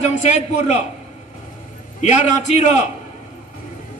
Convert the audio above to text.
जमशेदपुर रो या रांची रो।